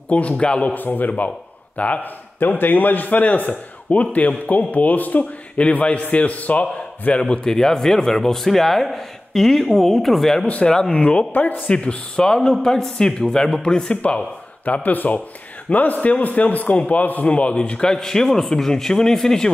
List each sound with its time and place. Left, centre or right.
0.1 s a man's voice: left
0.7 s a man's voice: left
2.4 s a man's voice: left; by 10.4 s centre
10.6 s speech: centre
11.3 s a man's voice: left
11.7 s speech: left
14.6 s a man's voice: left; by 19.5 s centre